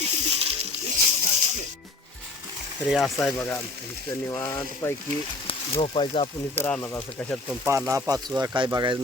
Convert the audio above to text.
तर हे असं आहे बघा आमचं इथं निवांत पैकी झोपायचं आपण इथं राहणार. असं कशात पण पाला पाचवा काय बघायचं.